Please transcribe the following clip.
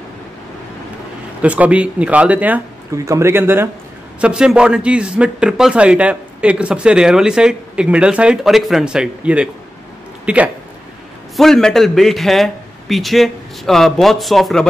तो इसको अभी निकाल देते हैं क्योंकि कमरे के अंदर है। सबसे इंपॉर्टेंट चीज इसमें ट्रिपल साइट है, एक सबसे रेयर वाली साइट, एक मिडल साइट और एक फ्रंट साइट। ये देखो, ठीक है, full metal built है, पीछे बहुत सॉफ्ट रबर।